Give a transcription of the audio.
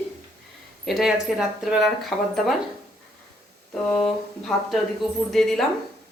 এটাই আজকে রাত্রেবেলার খাবার দাবার। তো ভাতটা ওদিকে উপর দিয়ে দিলাম।